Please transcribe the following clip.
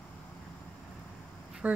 For